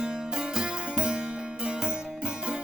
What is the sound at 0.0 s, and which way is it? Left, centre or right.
Music, right.